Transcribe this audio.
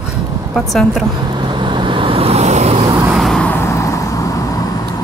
По центру.